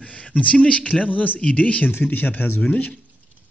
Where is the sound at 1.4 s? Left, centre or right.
Left.